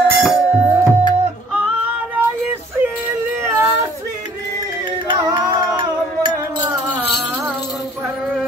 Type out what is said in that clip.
और इसीलिए श्री राम नाम पर।